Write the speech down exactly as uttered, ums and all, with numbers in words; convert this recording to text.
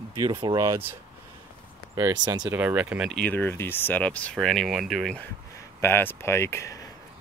Beautiful rods, very sensitive. I recommend either of these setups for anyone doing bass, pike,